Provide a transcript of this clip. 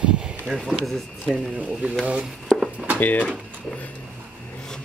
Careful, because it's tin and it will be loud. Yeah.